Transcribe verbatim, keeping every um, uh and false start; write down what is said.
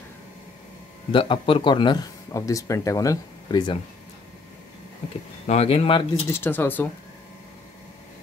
The upper corner of this pentagonal prism. Okay, now again mark this distance also.